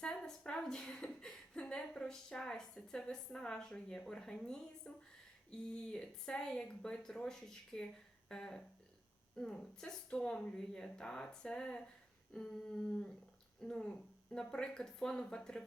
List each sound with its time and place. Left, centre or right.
0.0 s a woman's voice: centre